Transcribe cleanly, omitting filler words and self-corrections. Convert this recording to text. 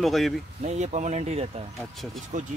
होगा ये भी? नहीं, ये परमानेंट ही रहता है। अच्छा। इसको।